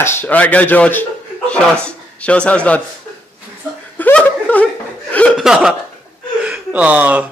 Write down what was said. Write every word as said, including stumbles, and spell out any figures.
Alright, go George. Show us, show us how it's done. Oh.